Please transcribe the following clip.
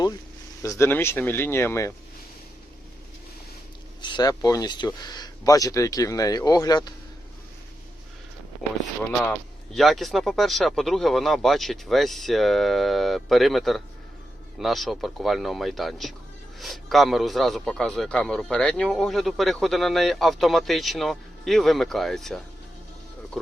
Руль з динамічними лініями. Все повністю. Бачите, який в неї огляд. Ось вона якісна, по-перше, а по-друге, вона бачить весь периметр нашого паркувального майданчику. Камеру зразу показує камеру переднього огляду, переходить на неї автоматично і вимикається.